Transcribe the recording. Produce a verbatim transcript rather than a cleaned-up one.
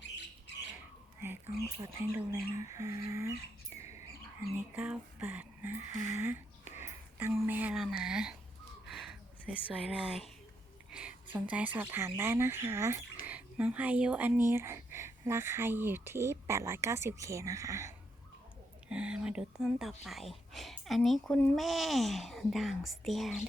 แต่กล้องสดให้ดูเลยนะคะ อันนี้ก็เปิดนะคะ ตั้งแม่แล้วนะ สวยๆเลย สนใจสอบถามได้นะคะ น้องพายุอันนี้ราคาอยู่ที่ แปดร้อยเก้าสิบเค นะคะ มาดูต้นต่อไป อันนี้คุณแม่ด่างสเตีย